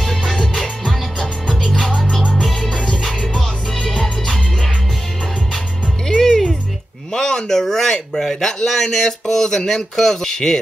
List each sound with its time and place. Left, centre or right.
0.0 s music: centre
2.7 s music: centre
3.0 s music: centre
6.0 s music: centre
7.1 s a sound: centre
9.3 s speech: centre